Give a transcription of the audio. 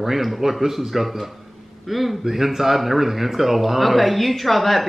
Brand, but look, this has got the inside and everything. It's got a line. Okay, you try that.